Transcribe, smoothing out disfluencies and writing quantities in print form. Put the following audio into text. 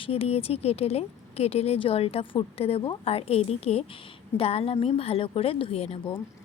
বসিয়ে দিয়েছি কেটেলে জলটা ফুটতে দেবো, আর এদিকে ডাল আমি ভালো করে ধুয়ে নেব।